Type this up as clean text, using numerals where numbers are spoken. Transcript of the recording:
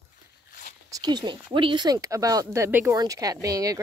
Excuse me, what do you think about the big orange cat being a